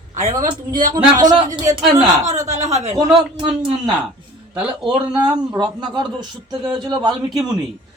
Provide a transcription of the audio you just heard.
আরে বাবা, তুমি যদি এখন তার না, কোনো সাথে যদি এর তুলনা না। করো তাহলে হবে না। কোনো না। তাহলে ওর নাম রত্নাকর দস্যুর থেকে হয়েছিল বাল্মীকি মুনি।